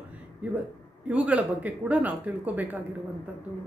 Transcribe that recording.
ಇವುಗಳ ಬಗ್ಗೆ ಕೂಡ ನಾವು ತಿಳ್ಕೊಬೇಕಾಗಿರುವಂಥದ್ದು.